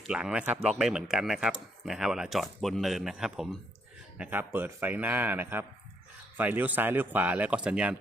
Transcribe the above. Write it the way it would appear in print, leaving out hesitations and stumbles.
หลังนะครับล็อกได้เหมือนกันนะครับนะฮะเวลาจอดบนเนินนะครับผม นะครับเปิดไฟหน้านะครับ ไฟเลี้ยวซ้ายเลี้ยวขวาแล้วก็สัญญาณ